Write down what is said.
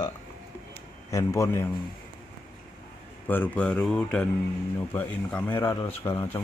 Handphone yang baru-baru dan nyobain kamera dan segala macam.